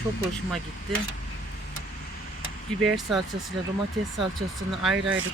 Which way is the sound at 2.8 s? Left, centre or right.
Centre.